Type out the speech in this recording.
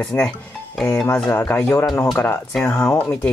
ですね。まずは概要欄の方から前半を見て。